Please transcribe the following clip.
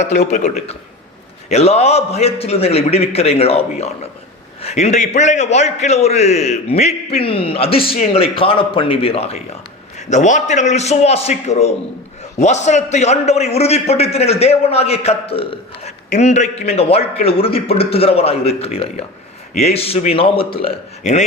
கரத்தில் ஒப்புக் கொடுக்கிறோம். எல்லா பயத்திலிருந்து எங்களை விடுவிக்கிற எங்கள் ஆவியானவர் இன்றைய பிள்ளைங்க வாழ்க்கையில ஒரு மீட்பின் அதிசயங்களை காண பண்ணுவீராக ஐயா. இந்த வார்த்தை நாங்கள் விசுவாசிக்கிறோம். வசனத்தை ஆண்டவரை உறுதிப்படுத்தி எங்கள் தேவனாகிய கர்த்தர் இன்றைக்கும் எங்க வாழ்க்கையில உறுதிப்படுத்துகிறவராய் இருக்கிறீர் ஐயா. இயேசுவின் நாமத்தில்.